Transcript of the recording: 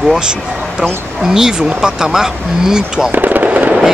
Negócio para um nível, um patamar muito alto.